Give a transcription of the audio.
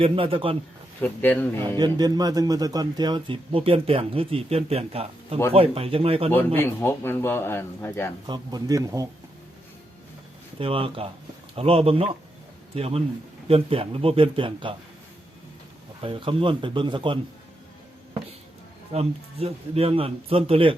ด่นมาแต่ก่อน ชุดเด่นนี่ เด่นมาตั้งมาแต่ก่อน แต่ว่าสิบ่เปลี่ยนแปลงหรือสิเปลี่ยนแปลงก็ต้องค่อยไปจักหน่อยก่อน บนวิ่ง 6 แม่นบ่ อันพระอาจารย์ ครับ บนวิ่ง 6 แต่ว่าก็รอเบิ่งเนาะ ที่ว่ามันเปลี่ยนแปลงหรือบ่เปลี่ยนแปลงก็เอาไปคำนวณไปเบิ่งซะก่อน เรื่องอันส่วนตัวเลข